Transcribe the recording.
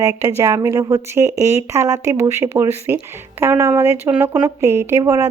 একটা যা মিলে হচ্ছে এই থালাতে বসে পড়ছি, কারণ আমাদের জন্য কোনো প্লেটে ভরা।